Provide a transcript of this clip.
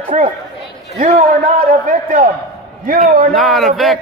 Truth. You are not a victim. You are not a victim.